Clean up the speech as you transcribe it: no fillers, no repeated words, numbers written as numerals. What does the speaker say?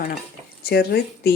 ചെറു.